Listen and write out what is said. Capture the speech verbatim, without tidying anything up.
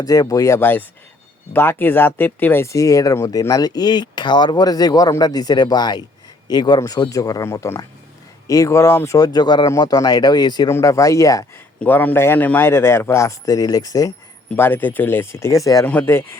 যে বইয়া বাইস বাকি যা তৃপ্তি পাইছি এটার মধ্যে, নাহলে এই খাওয়ার পরে যে গরমটা দিছে রে ভাই, এই গরম সহ্য করার মতো না, এই গরম সহ্য করার মতো না। এটাও এসি রুমটা পাইয়া গরমটা এনে মাইরে দেয়, এরপর আস্তে রিল্যাক্সে বাড়িতে চলে এসেছি, ঠিক আছে। এর মধ্যে।